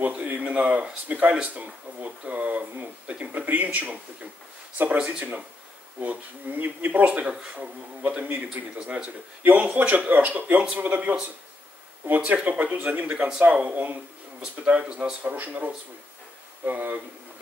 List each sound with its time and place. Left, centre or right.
0.0 s speech: right
12.4 s speech: right
14.4 s speech: right
15.3 s speech: right